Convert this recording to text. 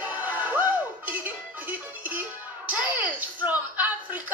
Woo! Tales from Africa.